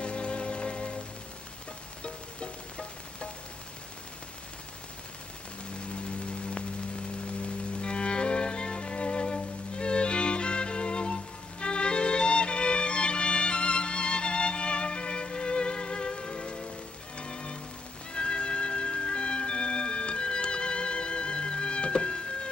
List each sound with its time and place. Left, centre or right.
0.0 s music: left
2.0 s music: left
5.9 s rain on surface: left
7.2 s music: left